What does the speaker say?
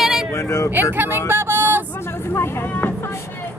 Window, incoming bubbles. That was in my head.